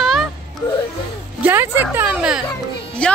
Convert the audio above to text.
Gerçekten mi? Ya.